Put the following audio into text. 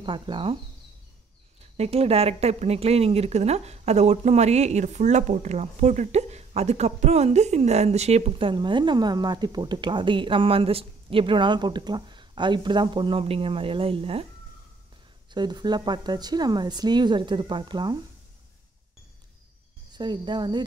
பார்க்கலாம். நெக்கில் டேரெக்டாக இப்போ நெக்லைன் இங்கே இருக்குதுன்னா அதை ஒட்டின மாதிரியே இது ஃபுல்லாக போட்டுடலாம். போட்டுட்டு அதுக்கப்புறம் வந்து இந்த ஷேப்புக்கு தகுந்த மாதிரி நம்ம மாற்றி போட்டுக்கலாம். அது நம்ம அந்த எப்படி வேணாலும் போட்டுக்கலாம். இப்படி தான் போடணும் அப்படிங்கிற மாதிரியெல்லாம் இல்லை. ஸோ இது ஃபுல்லாக பார்த்தாச்சு. நம்ம ஸ்லீவ்ஸ் அடுத்தது பார்க்கலாம். ஸோ இதுதான் வந்து.